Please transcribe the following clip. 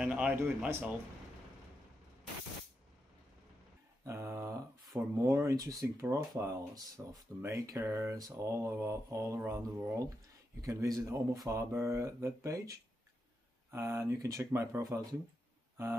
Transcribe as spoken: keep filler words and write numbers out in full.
And I do it myself. Uh, for more interesting profiles of the makers all, over, all around the world, you can visit Homo Faber webpage, and you can check my profile too.